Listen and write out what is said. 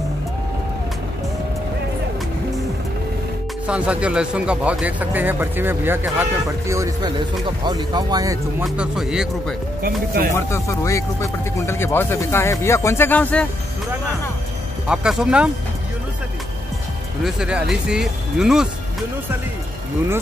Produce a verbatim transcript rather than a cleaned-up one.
किसान साथियों, लहसुन का भाव देख सकते हैं पर्ची में, भैया के हाथ में पर्ची और इसमें लहसुन का भाव लिखा हुआ है चौहत्तर सौ एक रुपए, चौहत्तर सौ एक रुपए प्रति क्विंटल के भाव से बिका है। भैया कौन से गांव से? आपका शुभ नाम? यूनुस अली। यूनुस अली सी यूनुस यूनुस अली। यूनुस।